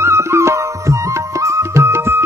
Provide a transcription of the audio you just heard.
(no speech)